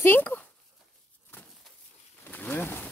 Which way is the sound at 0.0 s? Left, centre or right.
Left.